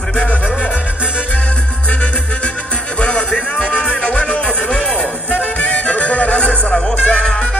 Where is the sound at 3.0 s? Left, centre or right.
Left.